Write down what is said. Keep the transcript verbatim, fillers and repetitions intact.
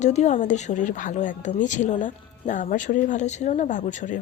যদিও আমাদের শরীর ভালো একদমই ছিল না, না আমার শরীর ভালো ছিল না, বাবুর শরীর।